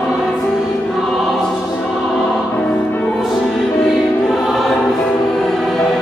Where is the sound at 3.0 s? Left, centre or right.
Centre.